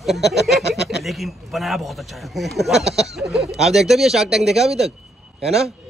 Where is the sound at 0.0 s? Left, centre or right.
Centre.